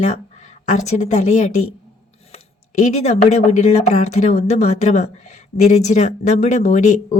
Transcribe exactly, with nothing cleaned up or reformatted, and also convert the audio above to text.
അർച്ചന തലയാട്ടി. ഇനി നമ്മുടെ മുന്നിലുള്ള പ്രാർത്ഥന ഒന്ന് മാത്രമാ, നിരഞ്ജന നമ്മുടെ മോനെ.